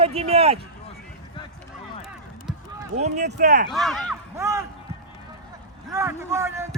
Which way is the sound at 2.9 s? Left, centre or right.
Right.